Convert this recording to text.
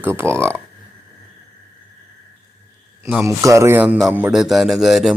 പോകാം. നമുക്കറിയാം, നമ്മുടെ ധനകാര്യ.